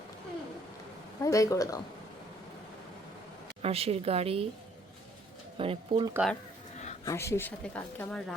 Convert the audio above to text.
Bye bye করে দাও। আরশির গাড়ি মানে পুল কার। আরশির সাথে কালকে আমার।